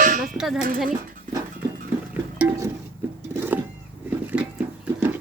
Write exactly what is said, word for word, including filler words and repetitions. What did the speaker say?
मस्त झणझणीत.